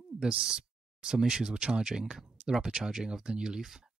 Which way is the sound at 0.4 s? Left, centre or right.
Right.